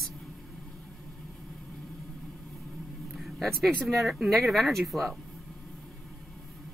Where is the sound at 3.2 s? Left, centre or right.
Centre.